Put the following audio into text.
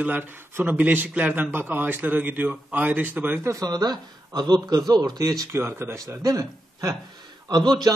Sonra bileşiklerden bak ağaçlara gidiyor. Ayrıştı, ayrıştı. Sonra da azot gazı ortaya çıkıyor arkadaşlar, değil mi? Heh. Azot.